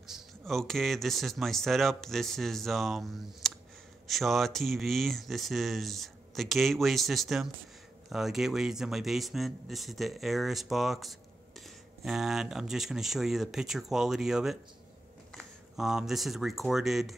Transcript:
Okay, this is my setup. This is Shaw TV. This is the gateway system. Gateway is in my basement. This is the Arris box, and I'm just going to show you the picture quality of it. This is recorded.